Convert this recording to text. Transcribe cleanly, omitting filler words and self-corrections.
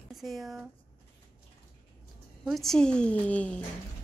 안녕하세요. 옳지.